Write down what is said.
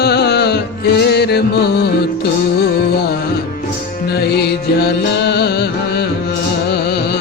এর মতো আর নাই জ্বালা।